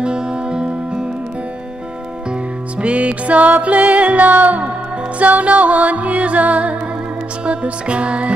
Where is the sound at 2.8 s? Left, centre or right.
Right.